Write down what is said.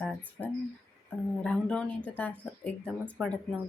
आज पण. राहून राहून येत होता, असं एकदमच पडत नव्हतं.